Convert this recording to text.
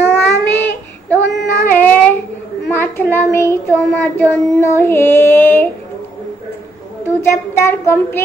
আমি ধন্য হে, মাতলামি তোমার জন্য হে। 2 chapter complete.